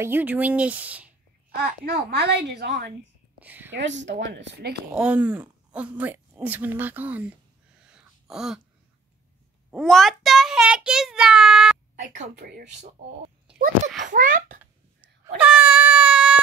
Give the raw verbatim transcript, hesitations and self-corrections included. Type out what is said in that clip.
Are you doing this? Uh, no, my light is on. Yours is the one that's flicking. Um, oh, wait, this went back on. Uh, what the heck is that? I comfort your soul. What the crap? What ah!